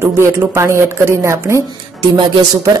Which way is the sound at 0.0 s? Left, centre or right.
Right.